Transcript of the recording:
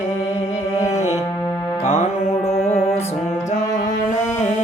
કાનુડો શું જાણે.